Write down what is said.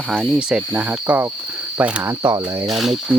หานี่เสร็จนะฮะก็ไปหาต่อเลยนะไม่